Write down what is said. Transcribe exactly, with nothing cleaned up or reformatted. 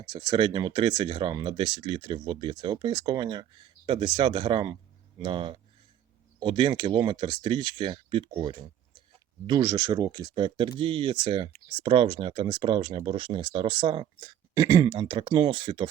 Це в середньому тридцять грам на десять літрів води це оприскування, п'ятдесят грам на один кілометр стрічки під корінь. Дуже широкий спектр дії, це справжня та несправжня борошниста роса, антракноз, фітофтора.